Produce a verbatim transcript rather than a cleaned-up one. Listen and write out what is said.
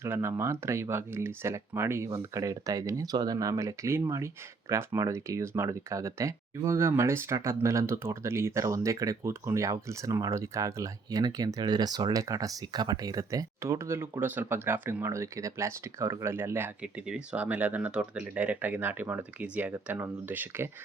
ಗಳನ್ನು ಮಾತ್ರ ಇವಾಗ ಇಲ್ಲಿ ಸೆಲೆಕ್ಟ್ ಮಾಡಿ ಒಂದು ಕಡೆ ಇಡ್ತಾ ಇದ್ದೀನಿ. ಸೊ ಅದನ್ನು ಆಮೇಲೆ ಕ್ಲೀನ್ ಮಾಡಿ ಗ್ರಾಫ್ಟ್ ಮಾಡೋದಕ್ಕೆ ಯೂಸ್ ಮಾಡೋದಕ್ಕಾಗುತ್ತೆ. ಇವಾಗ ಮಳೆ ಸ್ಟಾರ್ಟ್ ಆದಮೇಲಂತೂ ತೋಟದಲ್ಲಿ ಈ ಥರ ಒಂದೇ ಕಡೆ ಕೂತ್ಕೊಂಡು ಯಾವ ಕೆಲಸನೂ ಮಾಡೋದಕ್ಕಾಗಲ್ಲ. ಏನಕ್ಕೆ ಅಂತ ಹೇಳಿದರೆ ಸೊಳ್ಳೆ ಕಾಟ ಸಿಕ್ಕಾಪಟ್ಟೆ ಇರುತ್ತೆ. ತೋಟದಲ್ಲೂ ಕೂಡ ಸ್ವಲ್ಪ ಗ್ರಾಫ್ಟಿಂಗ್ ಮಾಡೋದಕ್ಕಿದೆ. ಪ್ಲಾಸ್ಟಿಕ್ ಕವರ್ಗಳಲ್ಲಿ ಅಲ್ಲೇ ಹಾಕಿಟ್ಟಿದ್ದೀವಿ. ಸೊ ಆಮೇಲೆ ಅದನ್ನು ತೋಟದಲ್ಲಿ ಡೈರೆಕ್ಟಾಗಿ ನಾಟಿ ಮಾಡೋದಕ್ಕೆ ಈಸಿ ಆಗುತ್ತೆ ಅನ್ನೋ ಒಂದು ಉದ್ದೇಶಕ್ಕೆ.